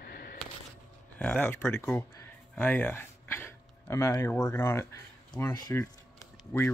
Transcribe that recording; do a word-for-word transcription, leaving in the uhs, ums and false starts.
Yeah, that was pretty cool. I, uh, I'm out here working on it. I wanna shoot. We.